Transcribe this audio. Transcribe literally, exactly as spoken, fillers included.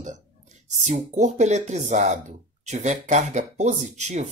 Se o corpo eletrizado tiver carga positiva,